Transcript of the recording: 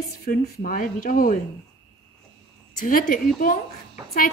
Bis 5 Mal wiederholen. Dritte Übung, zeig.